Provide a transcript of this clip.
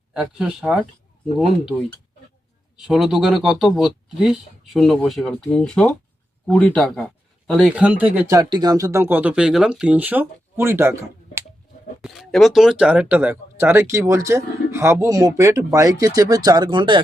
160 গুণ 2, 16 দোকানে কত? 32, শূন্য বসে গেল, 320 টাকা। তাহলে এখান থেকে চারটি গামছার দাম কত পেয়ে গেলাম? 320 টাকা। এবার তোমরা চারেরটা দেখো। চারে কি বলছে? হাবু মোপেড বাইকে চেপে 4 ঘন্টা।